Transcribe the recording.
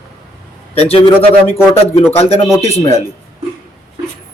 त्यांच्या विरोधात आम्ही कोर्टात गेलो. काल त्यांना नोटीस मिळाली.